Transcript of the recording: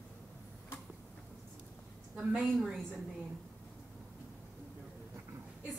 The main reason being is